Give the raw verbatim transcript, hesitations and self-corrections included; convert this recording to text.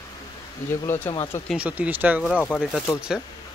যেগুলো হচ্ছে মাত্র তিনশো তিরিশ টাকা করে অফার এটা চলছে।